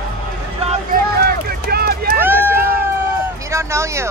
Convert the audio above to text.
Good job, Baker. Good job. Yeah, good job. He don't know you.